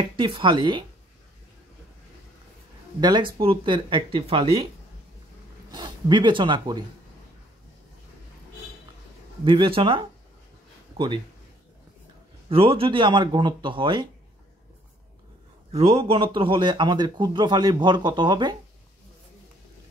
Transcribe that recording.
একটি ফালি del x পুরুত্বের একটি ফালি বিবেচনা করি। রো যদি আমার ঘনত্ব হয়, রো ঘনত্ব হলে আমাদের ক্ষুদ্র ফালির ভর কত হবে?